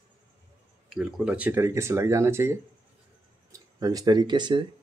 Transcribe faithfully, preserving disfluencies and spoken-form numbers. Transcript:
बिल्कुल अच्छी तरीके से लग जाना चाहिए। अब इस तरीके से।